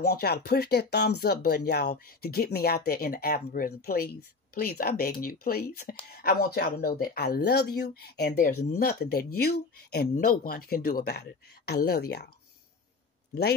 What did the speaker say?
Want y'all to push that thumbs up button, y'all, to get me out there in the algorithm. Please, please, I'm begging you, please. I want y'all to know that I love you and there's nothing that you and no one can do about it. I love y'all. Later.